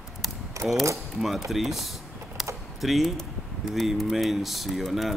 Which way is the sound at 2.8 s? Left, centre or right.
Centre.